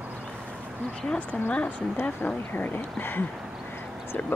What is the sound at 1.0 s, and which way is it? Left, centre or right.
Speech, centre.